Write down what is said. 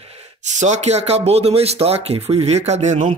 Só que acabou do meu estoque. Fui ver, cadê? Não.